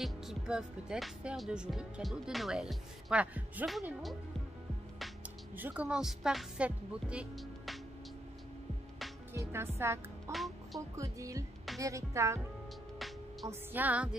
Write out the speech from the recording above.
Qui peuvent peut-être faire de jolis cadeaux de Noël. Voilà, je vous les montre. Je commence par cette beauté qui est un sac en crocodile véritable, ancien, hein, des